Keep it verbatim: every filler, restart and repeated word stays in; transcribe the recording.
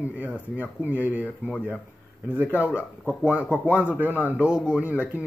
Asilimia kumi ya ile elfu moja inawezekana kwa, kwa, kwa kuanza utaiona ndogo nini, lakini.